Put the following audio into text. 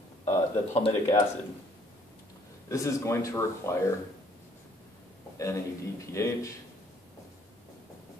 The palmitic acid. This is going to require NADPH.